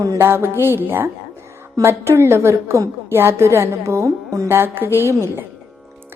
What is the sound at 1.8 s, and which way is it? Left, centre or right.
A woman's voice, right.